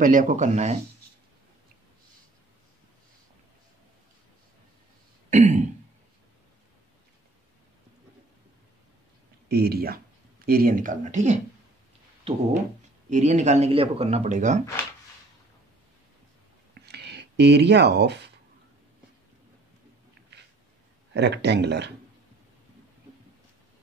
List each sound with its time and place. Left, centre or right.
0.0 s speech: right
5.3 s throat clearing: right
9.5 s speech: right
12.3 s a sound: centre
13.1 s speech: right
16.8 s speech: right
21.1 s speech: right